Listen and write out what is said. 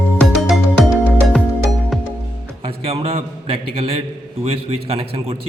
আজকে আমরা প্র্যাকটিক্যালের two way switch connection করছি।